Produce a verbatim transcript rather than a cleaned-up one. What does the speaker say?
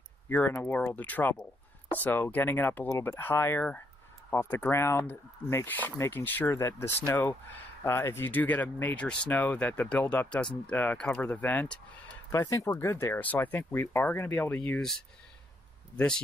you're in a world of trouble. So getting it up a little bit higher off the ground, make, making sure that the snow, uh, if you do get a major snow, that the buildup doesn't uh, cover the vent. But I think we're good there. So I think we are gonna be able to use this.